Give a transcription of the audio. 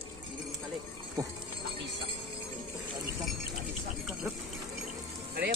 Balik. Tak bisa. Tak bisa, tak bisa, bisa. Ada.